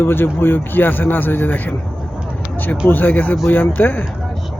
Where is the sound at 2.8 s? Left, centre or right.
Left.